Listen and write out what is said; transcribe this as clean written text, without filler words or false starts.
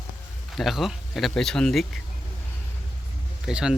দেখো এটা পেছন দিক, পেছন।